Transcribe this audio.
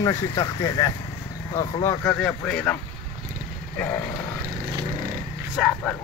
نشي تښتېدی. پخلا که دی پرېږدم. صبر.